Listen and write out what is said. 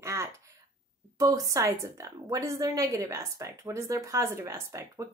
At both sides of them. What is their negative aspect? What is their positive aspect? What